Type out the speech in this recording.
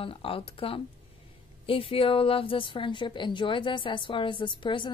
Outcome. If you love this friendship, enjoy this. As far as this person